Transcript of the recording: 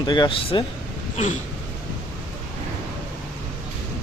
থেকে আসছে।